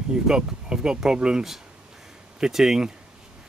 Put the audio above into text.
I've got problems fitting.